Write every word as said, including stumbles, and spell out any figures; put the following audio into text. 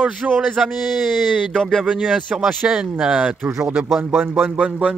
Bonjour les amis, donc bienvenue sur ma chaîne, toujours de bonnes, bonnes, bonnes, bonnes, bonnes.